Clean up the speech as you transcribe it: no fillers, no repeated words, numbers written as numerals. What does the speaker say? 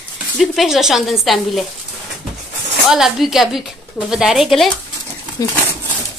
Büyük peş şandın İstanbul'e. Valla büyük büyük. Bu dare gele.